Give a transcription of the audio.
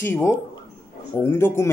O un documento.